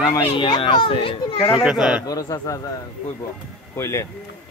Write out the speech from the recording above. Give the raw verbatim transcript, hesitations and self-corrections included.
জামাই আছে, বড় চাচা কইব কইলে।